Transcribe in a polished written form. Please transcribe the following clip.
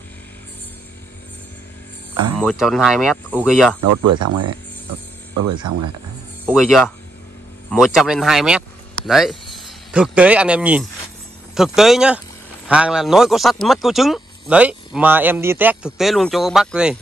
102 m, ok chưa? Nốt vừa xong rồi. Vừa xong rồi. Ok chưa? 102 m. Đấy. Thực tế anh em nhìn. Thực tế nhá. Hàng là nói có sắt mất có trứng. Đấy, mà em đi test thực tế luôn cho các bác đây.